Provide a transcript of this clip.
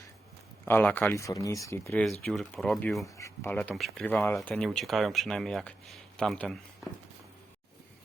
Ala kalifornijski gryz, dziur porobił, paletą przykrywam, ale te nie uciekają przynajmniej jak tamten.